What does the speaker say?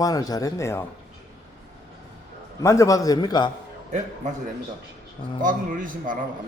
보관을 잘했네요. 만져봐도 됩니까? 예, 맞아도 됩니다. 꽉 눌리시면 안.